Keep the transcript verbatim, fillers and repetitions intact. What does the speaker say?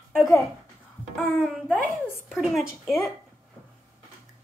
Okay, um, that is pretty much it.